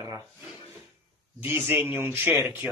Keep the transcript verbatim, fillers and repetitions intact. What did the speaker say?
Disegno un cerchio.